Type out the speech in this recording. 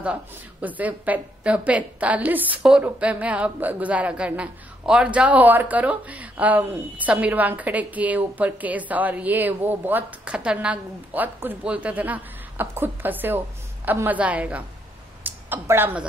था, उससे 4500 रुपए में अब गुजारा करना है। और जाओ और करो। समीर वानखेड़े के ऊपर केस और ये वो बहुत खतरनाक बहुत कुछ बोलते थे ना, अब खुद फंसे हो, अब मजा आएगा, अब बड़ा मजा।